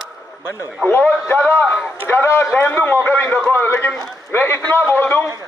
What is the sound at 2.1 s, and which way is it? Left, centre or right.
A man's voice, left.